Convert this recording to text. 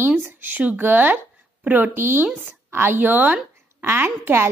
Sugar, proteins, iron and calcium.